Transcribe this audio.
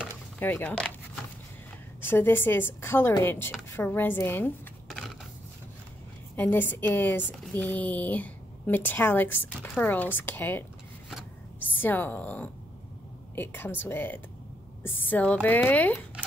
There we go. So this is Colorint for resin. And this is the Metallics Pearls kit. So it comes with silver.